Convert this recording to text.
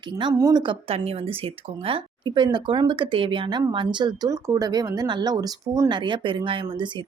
3 cup தண்ணி வந்து சேர்த்துக்கோங்க. இப்போ இந்த குழம்புக்கு தேவையான மஞ்சள் தூள் கூடவே வந்து நல்லா ஒரு ஸ்பூன் நிறைய பெருங்காயம் வந்து சேர்த்து.